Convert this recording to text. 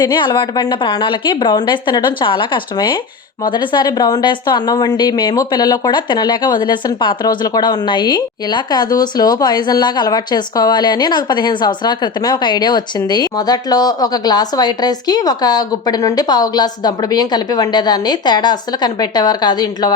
తిని అలవాటు పడిన ప్రాణాలకి బ్రౌన్ రైస్ తినడం చాలా కష్టమే. మొదటిసారి బ్రౌన్ రైస్తో అన్నం వండి మేము పిల్లలు కూడా తినలేక వదిలేసిన పాత రోజులు కూడా ఉన్నాయి. ఇలా కాదు, స్లో పాయిజన్ లాగా అలవాటు చేసుకోవాలి అని నాకు 15 సంవత్సరాల క్రితమే ఒక ఐడియా వచ్చింది. మొదట్లో ఒక గ్లాసు వైట్ రైస్కి ఒక గుప్పెడి నుండి పావు గ్లాసు దంపుడు బియ్యం కలిపి వండేదాన్ని. తేడా అస్సలు కనిపెట్టేవారు కాదు ఇంట్లో.